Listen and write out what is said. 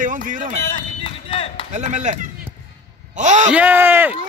ഓൻ സീറോ ആണ്. മെല്ലെ മെല്ലെ.